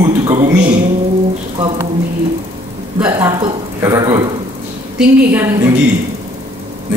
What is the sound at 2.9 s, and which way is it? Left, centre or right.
A woman's voice, centre.